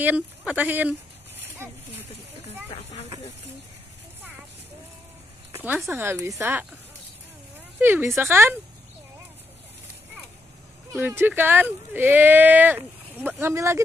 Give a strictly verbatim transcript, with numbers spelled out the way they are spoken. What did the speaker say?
Patahin. Masa nggak bisa? Ih, bisa kan? Lucu kan? Eh, ngambil lagi.